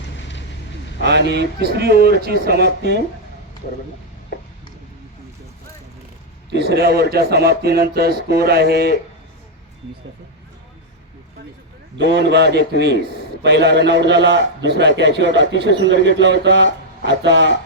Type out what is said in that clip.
आणि तिसरी ओव्हरची समाप्ती, बरोबर ना? तिसऱ्या ओव्हरच्या समाप्तीनंतर स्कोर आहे 2 बाद 21. पहिला रनआउट झाला, दुसरा कॅच आउट अतिशय सुंदर घेतला होता. आता.